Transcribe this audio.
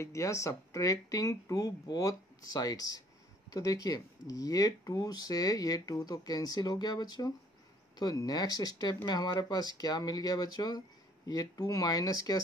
लिख दिया subtracting to both sides. तो देखिए ये 2 से ये 2 तो कैंसिल हो गया बच्चों। तो नेक्स्ट स्टेप में हमारे पास क्या मिल गया बच्चों, ये 2 माइनस क्या।